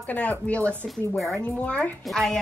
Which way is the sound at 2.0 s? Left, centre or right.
Centre.